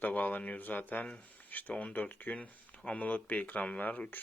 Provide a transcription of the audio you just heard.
Da bağlanıyor zaten. İşte 14 gün AMOLED bir ekran var.